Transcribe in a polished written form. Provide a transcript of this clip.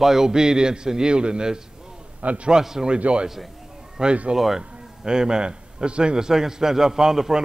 By obedience and yieldedness and trust and rejoicing. Praise the Lord. Amen. Let's sing the second stanza. I found a friend.